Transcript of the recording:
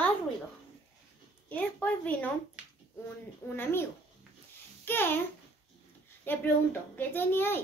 Más ruido. Y después vino un amigo que le preguntó qué tenía ahí.